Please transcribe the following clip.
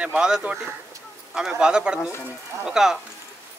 బాధతోటి ఆమె బాధపడుతూ ఒక.